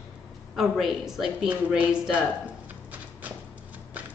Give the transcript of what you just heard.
A raise, like being raised up.